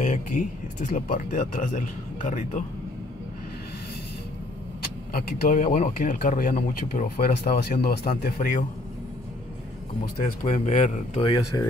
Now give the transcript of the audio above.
Aquí, esta es la parte de atrás del carrito. Aquí todavía, bueno, aquí en el carro ya no mucho, pero afuera estaba haciendo bastante frío. Como ustedes pueden ver, todavía se